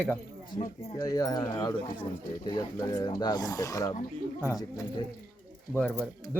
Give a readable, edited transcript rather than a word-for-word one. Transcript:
का? शेती काय 38 गुंठे, त्याच्यातलं 10 गुंठे खराब, 30 एक गुंठे. बरं बरं.